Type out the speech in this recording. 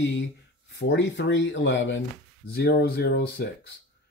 4311006.